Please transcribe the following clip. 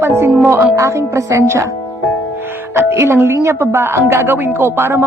Pansin mo ang aking presensya? At ilang linya pa ba ang gagawin ko para